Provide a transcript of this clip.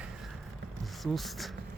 Zust.